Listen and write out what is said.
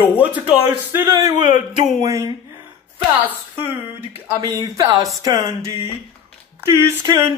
What's up, guys? Today we're doing fast food, I mean fast candy. These candy.